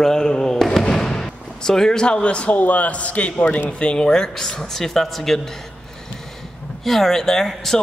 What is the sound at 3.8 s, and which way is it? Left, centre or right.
A man's voice, left.